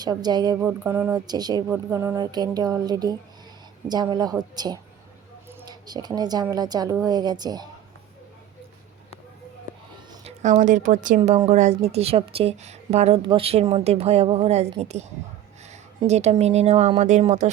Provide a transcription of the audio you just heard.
সব জায়গায় ভোট গণনা হচ্ছে, সেই ভোট গণনার কেন্দ্রে অলরেডি ঝামেলা হচ্ছে, সেখানে ঝামেলা চালু হয়ে গেছে। আমাদের পশ্চিমবঙ্গ রাজনীতি সবচেয়ে ভারতবর্ষের মধ্যে ভয়াবহ রাজনীতি, যেটা মেনে নেওয়া আমাদের মতো।